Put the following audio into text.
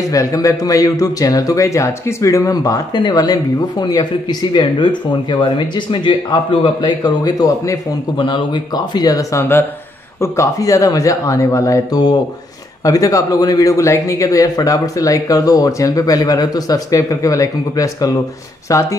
Welcome back to my YouTube channel. तो guys आज की इस वीडियो में हम बात करने वाले हैं वीवो फोन या फिर किसी भी एंड्रॉइड फोन के बारे में, जिसमें जो आप लोग अप्लाई करोगे तो अपने फ़ोन को बना लोगे काफ़ी ज़्यादा शानदार और काफ़ी ज़्यादा मज़ा आने वाला है। तो अभी तक आप लोगों ने वीडियो को लाइक नहीं किया तो यार फटाफट से लाइक कर दो और चैनल पे पहली बार आए तो सब्सक्राइब करके बेल आइकन को प्रेस कर लो। साथ ही।